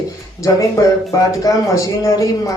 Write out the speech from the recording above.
જમીન, બાંધકામ, મશીનરી.